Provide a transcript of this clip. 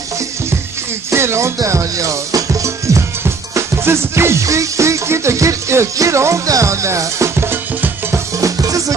Get on down, y'all. Just get on down now. Just.